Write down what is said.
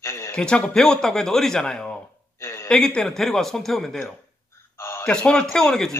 괜찮고 배웠다고 해도 어리잖아요. 아기 때는 데리고 와서 손 태우면 돼요. 그러니까 손을 태우는 게 중요해요.